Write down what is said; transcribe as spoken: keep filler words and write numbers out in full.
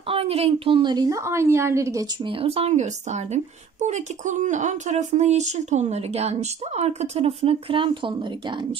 Aynı renk tonlarıyla aynı yerleri geçmeye özen gösterdim. Buradaki kolumun ön tarafına yeşil tonları gelmişti. Arka tarafına krem tonları gelmişti.